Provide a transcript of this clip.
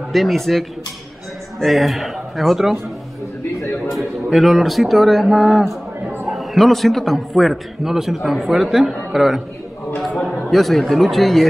Demisec es otro. El olorcito ahora es más... No lo siento tan fuerte, no lo siento tan fuerte, pero bueno. Yo soy el Teluchi y